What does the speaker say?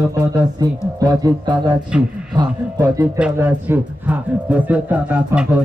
Mano assim, pode tá latir, ha, pode tá latir, ha, você tá na carroça.